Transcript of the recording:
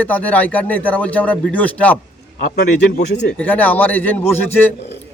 তাদের I card নেই, তারা বলছে আমরা বিডিও স্টাফ। আপনার এজেন্ট বসেছে? এখানে আমার এজেন্ট বসেছে।